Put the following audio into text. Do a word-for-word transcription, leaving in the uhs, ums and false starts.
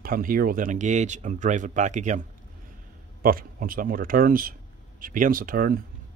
Pin here will then engage and drive it back again. But once that motor turns, she begins to turn.